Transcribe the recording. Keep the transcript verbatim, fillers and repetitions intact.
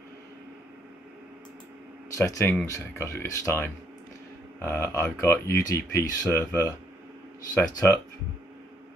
Settings, I got it this time. Uh, I've got U D P server set up.